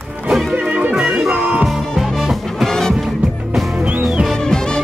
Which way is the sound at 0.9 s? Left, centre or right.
Centre.